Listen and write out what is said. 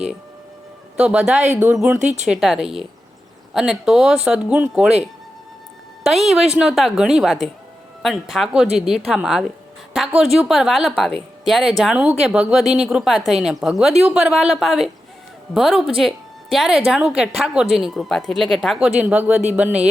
તો બધાય દુર્ગુણથી છેટા રહીએ અને તો સદગુણ કોળે. તઈ વૈષ્ણવતા ઘણી વાધે અને ઠાકોરજી દીઠામાં આવે, ઠાકોરજી ઉપર વાલપ આવે ત્યારે જાણવું કે ભગવતીની કૃપા થઈને ભગવતી ઉપર વાલપ આવે, ભર ઉપજે ત્યારે જાણવું કે ઠાકોરજીની કૃપા થઈ. એટલે કે ઠાકોરજી અને ભગવતી બંને.